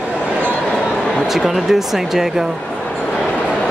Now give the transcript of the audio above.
What you gonna do, St. Jago?